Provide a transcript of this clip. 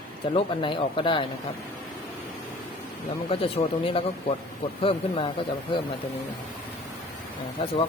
จะลบอันไหนออกก็ได้นะครับ แล้วมันก็จะโชว์ตรงนี้แล้วก็กดเพิ่มขึ้นมาก็จะเพิ่มมาตรงนี้นะครับ ถ้าสมมติว่า